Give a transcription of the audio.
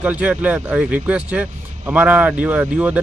છે. એટલે એક રિક્વેસ્ટ છે અમારા દિયોદર.